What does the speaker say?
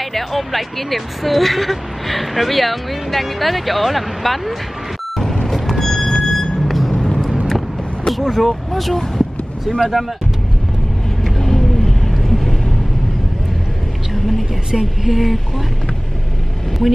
Để ôn lại kỷ niệm xưa. Rồi bây giờ Nguyên đang đi tới cái chỗ làm bánh. Bonjour. Bonjour. C'est madame. Trời, bên này chạy xe ghê quá. Nguyên.